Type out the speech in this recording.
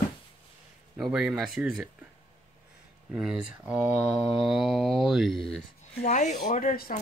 Nobody must use it. It's all these. Why order so